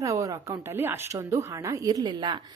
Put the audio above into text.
ಅವರ ಅಕೌಂಟ್ ಅಲ್ಲಿ ಅಷ್ಟೊಂದು ಹಣ ಇರಲಿಲ್ಲ.